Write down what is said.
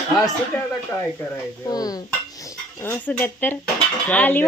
असं त्याला काय करायचं? असू द्यात तर आली.